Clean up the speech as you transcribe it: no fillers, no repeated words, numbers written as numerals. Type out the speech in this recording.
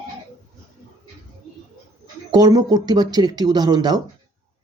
কর্মকর্তৃবাচ্যের একটি উদাহরণ দাও।